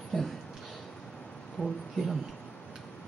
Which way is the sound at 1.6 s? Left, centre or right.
Left.